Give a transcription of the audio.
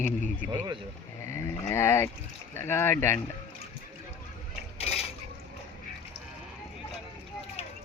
নিয়েছি। হ্যাঁ, লাগা ডান্ডা।